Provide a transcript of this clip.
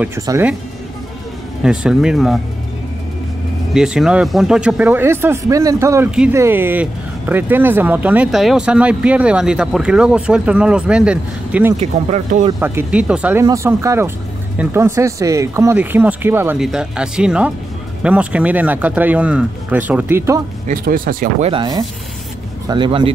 ¿Sale? Es el mismo. 19.8, pero estos venden todo el kit de retenes de motoneta, ¿eh? O sea, no hay pierde, bandita, porque luego sueltos no los venden. Tienen que comprar todo el paquetito, ¿sale? No son caros. Entonces, ¿cómo dijimos que iba, bandita? Así, ¿no? Vemos que miren, acá trae un resortito. Esto es hacia afuera, ¿eh? Sale, bandita.